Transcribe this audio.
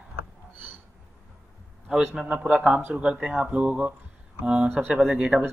अब इसमें अपना पूरा काम शुरू करते हैं। आप लोगों को सबसे पहले डेटाबेस।